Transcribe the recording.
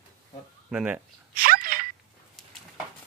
นั่นแหละ